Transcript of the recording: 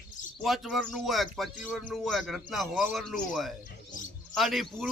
5 વરનું હોય, 25 વરનું હોય, રત્ના 100 વરનું હોય અને પૂરું.